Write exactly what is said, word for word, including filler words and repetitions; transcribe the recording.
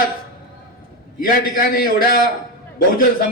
या ठिकाणी एवढ्या बहुजन समाज.